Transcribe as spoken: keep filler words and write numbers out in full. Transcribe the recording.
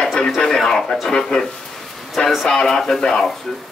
煎煎的吼，共切片，煎沙拉真的好吃。